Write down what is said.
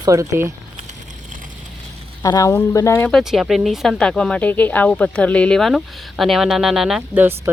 ફરતે આ રાઉન્ડ બનાવ્યા પછી આપણે નિશાન તાકવા માટે કે આવો પથ્થર લઈ લેવાનો અને આવા નાના નાના 10.